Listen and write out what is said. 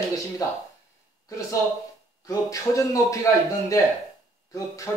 것입니다. 그래서 그 표준 높이가 있는데 그